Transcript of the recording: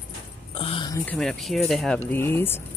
And coming up here, they have these.